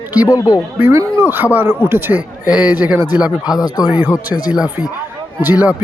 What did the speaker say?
কি বলবো, বিভিন্ন খাবার উঠেছে। এই যেখানে জিলাপি ভাজা তৈরি হচ্ছে, জিলাপি।